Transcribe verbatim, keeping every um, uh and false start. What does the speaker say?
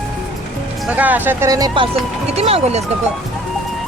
बघा, अशा तऱ्हेने पार्सल किती मागवलेस का?